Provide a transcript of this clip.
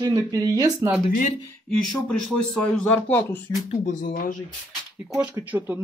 На переезд, на дверь, и еще пришлось свою зарплату с Ютуба заложить. И кошка что-то.